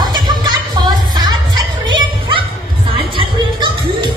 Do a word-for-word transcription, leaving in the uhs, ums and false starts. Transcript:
จะทำการเปิดศาลชั้นเรียนครับศาลชั้นเรียนก็คือ